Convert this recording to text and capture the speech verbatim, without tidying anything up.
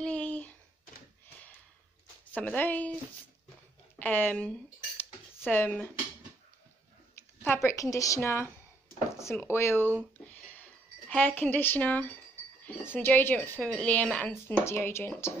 Some of those, um, some fabric conditioner, some oil, hair conditioner, some deodorant for Liam and some deodorant.